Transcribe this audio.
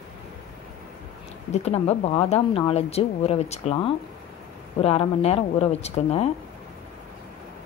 இதுக்கு நம்ம பாதாம் 4-5 ஊற வச்சுக்கலாம். ஒரு அரை மணி நேரம் ஊற வச்சுக்கோங்க.